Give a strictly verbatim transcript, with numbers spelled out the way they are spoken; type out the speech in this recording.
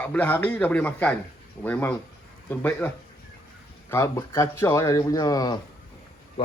empat belas hari dah boleh makan. Memang terbaik lah. Kalau berkaca lah dia punya.